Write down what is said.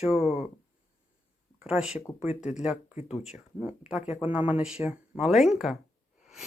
Що краще купити для квітучих. Ну, так як вона в мене ще маленька.